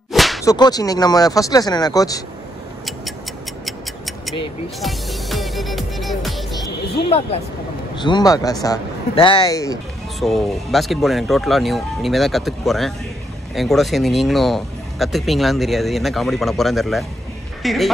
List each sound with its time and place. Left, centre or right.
0.1 s whip: centre
0.5 s speech: centre
4.3 s music: centre
7.1 s speech: centre
10.2 s speech: centre